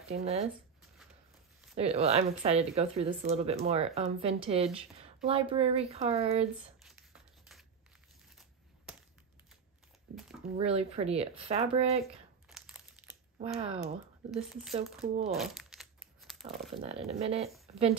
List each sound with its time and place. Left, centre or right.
0.1 s speech: centre
1.8 s speech: centre
8.9 s a sound: centre
10.6 s speech: centre
12.4 s crumpling: centre
13.4 s speech: centre
14.3 s speech: centre
15.3 s crumpling: centre
16.7 s speech: centre